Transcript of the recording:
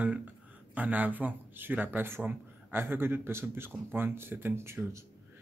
En avant sur la plateforme afin que d'autres personnes puissent comprendre certaines choses.